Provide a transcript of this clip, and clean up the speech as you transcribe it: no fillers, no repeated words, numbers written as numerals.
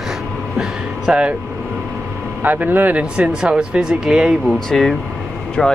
So I've been learning since I was physically able to drive.